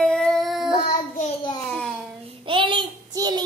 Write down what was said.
വെളിച്ചിൽ.